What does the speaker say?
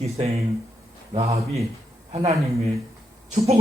기생 라합이 하나님의 축복을.